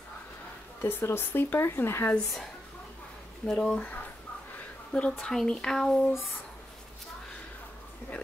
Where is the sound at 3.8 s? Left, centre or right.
Left.